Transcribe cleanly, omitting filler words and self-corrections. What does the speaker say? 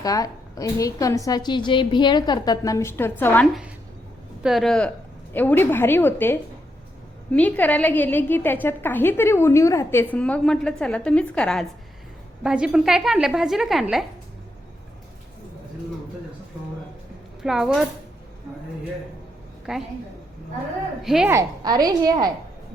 का हे कणसाची जे भेळ करतात ना मिस्टर चव्हाण, तर एवढी भारी होते. मी करायला गेले की त्याच्यात काहीतरी उणीव राहतेच. मग म्हटलं चला तुम्हीच करा आज भाजी. पण काय काय आणलंय भाजीला? काय आणलंय? फ्लावर. काय हे आहे? अरे हे आहे.